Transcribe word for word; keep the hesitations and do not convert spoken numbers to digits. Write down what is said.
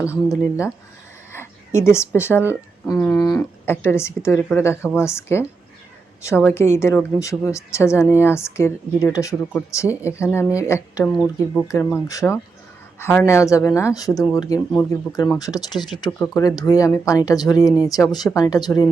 আলহামদুলিল্লাহ। ঈদ স্পেশাল একটা রেসিপি তৈরি করে দেখাবো আজকে। সবাইকে ঈদের অগ্রিম শুভেচ্ছা জানিয়ে আজকের ভিডিওটা শুরু করছি। এখানে আমি একটা মুরগির বুকের মাংস, হাড় নেওয়া যাবে না, শুধু মুরগির মুরগির বুকের মাংসটা ছোটো ছোটো টুকরো করে ধুয়ে আমি পানিটা ঝরিয়ে নিয়েছি। অবশ্যই পানিটা ঝরিয়ে।